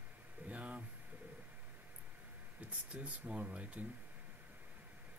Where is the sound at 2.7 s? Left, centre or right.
Right.